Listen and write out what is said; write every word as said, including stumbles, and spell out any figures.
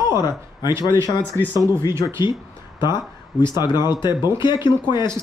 Hora. A gente vai deixar na descrição do vídeo aqui, tá? O Instagram lá do Tebão. Quem é que não conhece o